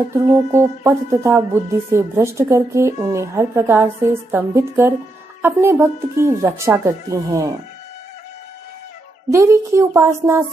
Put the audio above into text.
शत्रुओं को पथ तथा बुद्धि से भ्रष्ट करके उन्हें हर प्रकार से स्तंभित कर अपने भक्त की रक्षा करती हैं। देवी की उपासना।